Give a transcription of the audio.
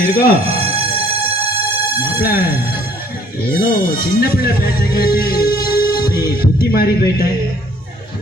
இருக்கோ மாப்பிள்ள, ஏதோ சின்ன பிள்ளை பேச்சை கேட்டு அப்படி புத்தி மாறி போயிட்டேன்.